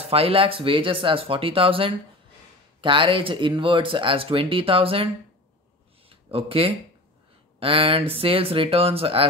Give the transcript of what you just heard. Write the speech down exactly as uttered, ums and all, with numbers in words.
five lakhs, wages as forty thousand, carriage inwards as twenty thousand, okay, and sales returns as